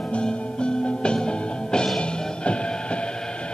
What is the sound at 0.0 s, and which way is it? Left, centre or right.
Music, left.